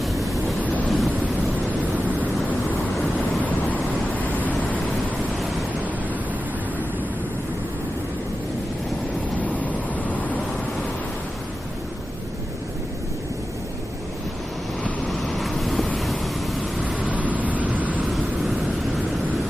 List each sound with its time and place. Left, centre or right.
0.0 s waves: centre
3.4 s waves: left
9.4 s vehicle: left
15.0 s waves: centre
17.0 s vehicle: right